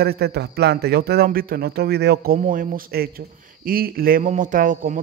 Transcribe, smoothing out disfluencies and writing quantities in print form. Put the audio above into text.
Este trasplante. Ya ustedes han visto en otro video cómo hemos hecho y le hemos mostrado cómo.